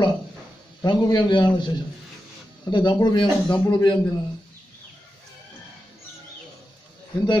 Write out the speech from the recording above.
రంగు బియ్యం తినాలని చేశాను. అంటే దంపుడు బియ్యం తినాలి. ఎంత.